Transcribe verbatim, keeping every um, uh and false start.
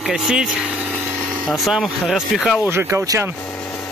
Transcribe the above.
Косить, а сам распихал уже колчан.